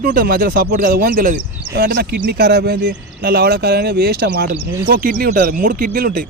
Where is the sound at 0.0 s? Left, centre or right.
Right.